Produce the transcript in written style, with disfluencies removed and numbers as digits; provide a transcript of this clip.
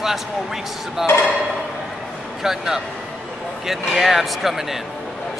Last 4 weeks is about cutting up, getting the abs coming in.